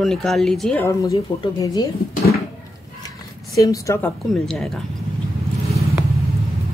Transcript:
निकाल लीजिए और मुझे फ़ोटो भेजिए, सेम स्टॉक आपको मिल जाएगा।